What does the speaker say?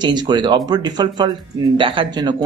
Change করে দেবো। অভ্র default font দেখার জন্য।